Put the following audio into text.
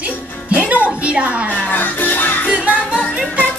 手のひら。くまモン。